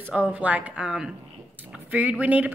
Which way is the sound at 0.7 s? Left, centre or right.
Centre.